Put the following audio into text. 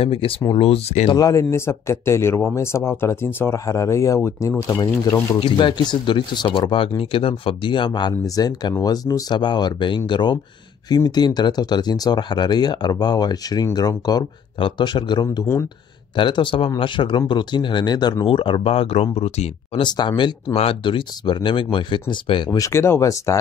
اسمه لوز ان، طلع لي النسب كالتالي: 437 سعره حرارية و82 جرام بروتين. جيب بقى كيس الدوريتوس ب 4 جنيه كده نفضيها مع الميزان، كان وزنه 47 جرام، في 233 سعره حرارية، 24 جرام carb، 13 جرام دهون، 3.7 جرام بروتين، يعني نقدر نقول 4 جرام بروتين. وأنا استعملت مع الدوريتوس برنامج MyFitnessPal. ومش كده وبس.